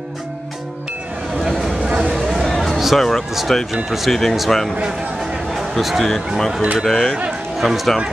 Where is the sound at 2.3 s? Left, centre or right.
Centre.